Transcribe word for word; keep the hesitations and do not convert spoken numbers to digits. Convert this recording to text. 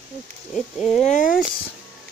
It is.